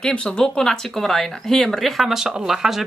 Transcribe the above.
كي باش نذوقوا نعطيكم رأينا. هي من الريحة ما شاء الله حاجة.